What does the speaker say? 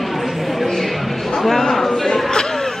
Wow.